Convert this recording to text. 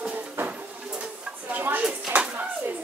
So I might just take them upstairs.